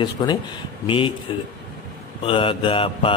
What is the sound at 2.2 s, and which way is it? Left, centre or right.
Speech, left.